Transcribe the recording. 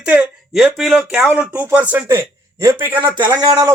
అయితే ఏపీలో కేవలం 2%, ఏపీ కన్నా తెలంగాణలో.